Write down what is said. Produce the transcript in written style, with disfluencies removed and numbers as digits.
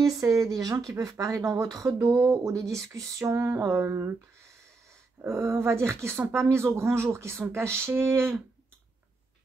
C'est des gens qui peuvent parler dans votre dos ou des discussions, on va dire, qui ne sont pas mises au grand jour, qui sont cachées.